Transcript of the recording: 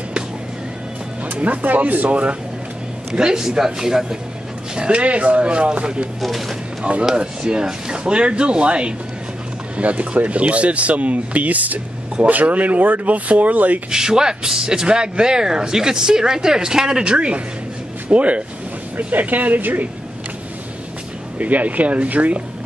Not that club soda. You got the this is what I was looking for. Oh, this, yeah. Clear Delight. You got the Clear Delight. You said some beast Quiet. German word before, like Schweppes. It's back there. You could see it right there. It's Canada Dry. Where? Right there, Canada Dry. You got your Canada Dry.